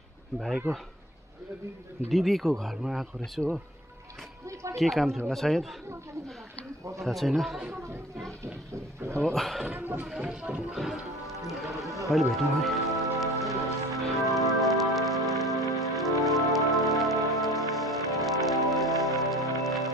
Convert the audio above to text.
भाइको दिदीको घरमा आएको रहेछु हो। के काम थियो होला सायद थाहा छैन। अब अहिले भेटौँ है।